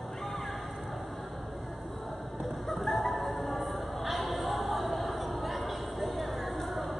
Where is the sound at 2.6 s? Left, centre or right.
Centre.